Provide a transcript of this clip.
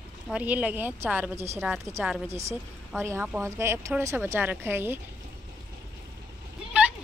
और ये लगे हैं 4 बजे से, रात के 4 बजे से, और यहाँ पहुँच गए। अब थोड़ा सा बचा रखा है ये।